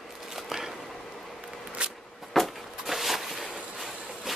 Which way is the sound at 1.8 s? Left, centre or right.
Right.